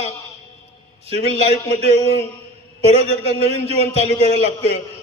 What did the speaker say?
Civil लाईफमध्ये येऊन परत एकदा नवीन जीवन चालू करायला लागतं.